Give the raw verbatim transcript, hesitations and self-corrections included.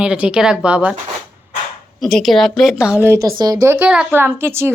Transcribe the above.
এটা ঢেকে রাখবো আবার। ঢেকে রাখলে তাহলে হইতেছে, ঢেকে রাখলাম কিছুই।